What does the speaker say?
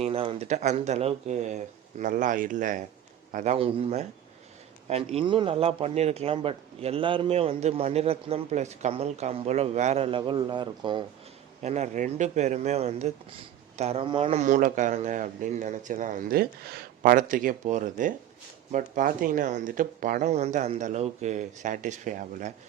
வந்துட்டு அந்த அளவுக்கு நல்லா இல்லை, அதான் உண்மை. அண்ட் இன்னும் நல்லா பண்ணியிருக்கலாம். பட் எல்லாருமே வந்து மணிரத்னம் ப்ளஸ் கமல் காம்போல வேறு லெவல்லாம் இருக்கும். ஏன்னா ரெண்டு பேருமே வந்து தரமான மூளைக்காரங்க அப்படின்னு நினச்சி தான் வந்து படத்துக்கே போகிறது. பட் பார்த்தீங்கன்னா வந்துட்டு படம் வந்து அந்த அளவுக்கு சாட்டிஸ்ஃபை ஆகலை.